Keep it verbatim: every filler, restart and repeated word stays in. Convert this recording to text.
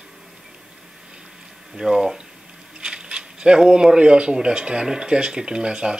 Joo. Se huumoriosuudesta ja nyt keskitymme taas.